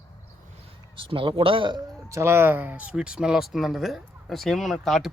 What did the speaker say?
Smell కూడా చాలా sweet smell వస్తుందండి. అది సేమ్ మన తాటి.